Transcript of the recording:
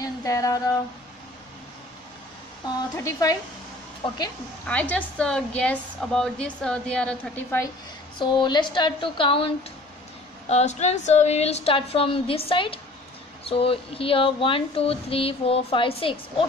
There are 35. Okay, I just guess about this, they are 35. So let's start to count. Students, we will start from this side. So here 1, 2, 3, 4, 5, 6.